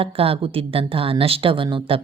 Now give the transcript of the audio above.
ಆಗುತ್ತಿದ್ದಂತಹ ನಷ್ಟವನ್ನು.